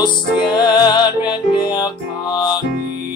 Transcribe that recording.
Sian rian kami.